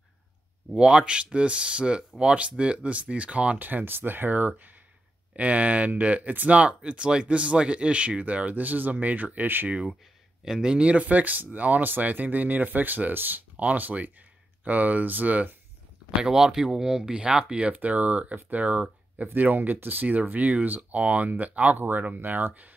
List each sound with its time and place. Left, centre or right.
0.7 s speech: centre
3.5 s speech: right
10.4 s speech: centre; by 15.5 s right
16.2 s speech: centre
17.6 s speech: right
22.5 s speech: right